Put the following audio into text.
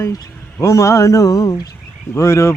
ও মানব গৌরব।